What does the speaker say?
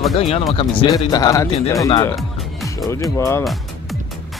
Ganhando uma camiseta e não tava entendendo nada. Ó. Show de bola.